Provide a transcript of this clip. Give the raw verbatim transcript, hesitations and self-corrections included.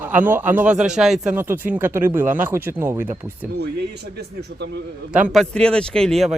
Оно, оно возвращается на тот фильм, который был. Она хочет новый, допустим. Ну, я їй ж об'яснив, що там... е, Там под стрелочкой левой.